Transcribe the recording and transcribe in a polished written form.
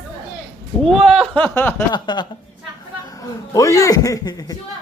우와! 어이!